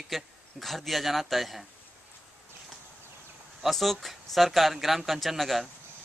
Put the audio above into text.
एक घर दिया जाना तय है। अशोक सरकार, ग्राम कंचन नगर।